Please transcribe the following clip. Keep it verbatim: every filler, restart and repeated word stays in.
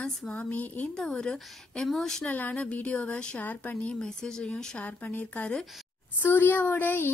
சுவாமி இந்த ஒரு எமோஷ்னலான வீடியோவை ஷேர் பண்ணி மெசேஜையும் ஷேர் பண்ணியிருக்காரு. சூர்யாவோட.